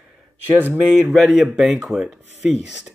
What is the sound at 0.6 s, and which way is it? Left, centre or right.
Speech, right.